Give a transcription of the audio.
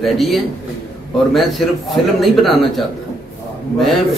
Ready हैं और मैं सिर्फ फिल्म नहीं बनाना चाहता, मैं।